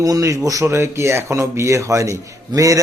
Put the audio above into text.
19 বছরে কি এখনো বিয়ে হয়নি? মেয়েরা।